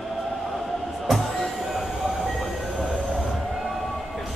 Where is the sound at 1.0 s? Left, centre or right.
Centre.